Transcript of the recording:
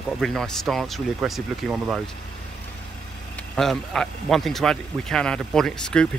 Got a really nice stance, really aggressive looking on the road. One thing to add, we can add a bonnet scoop.